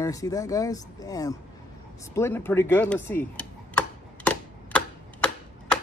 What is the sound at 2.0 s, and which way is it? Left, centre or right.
Chopping, centre.